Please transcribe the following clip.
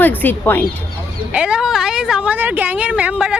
Exit point. এই দেখো guys, আমাদের গ্যাংয়ের মেম্বাররা।